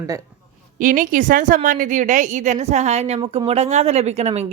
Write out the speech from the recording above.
ഇനി കിസാൻ സമ്മാൻ നിധിയുടെ ഈ ധനസഹായം നമുക്ക് മുടങ്ങാതെ ലഭിക്കണമെങ്കിൽ